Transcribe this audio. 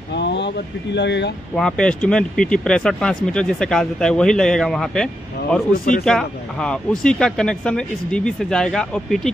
हाँ, वहाँ पर पीटी लगेगा। वहाँ पे instrument PT pressure transmitter जिसे कहा जाता है वही लगेगा वहाँ पे। और उसी का कनेक्शन इस डीबी से जाएगा और पीटी।